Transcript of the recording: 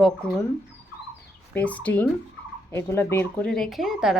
বকরম, pasting এগুলো বের করে রেখে তারা।